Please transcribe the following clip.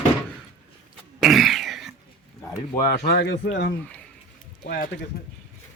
গাড়ির বয়স হয়ে গেছে, এখন কয়াতে গেছে।